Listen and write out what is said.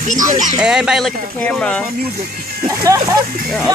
Hey, everybody look at the camera. My music.